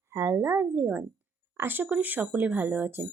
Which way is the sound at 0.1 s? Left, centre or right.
Right.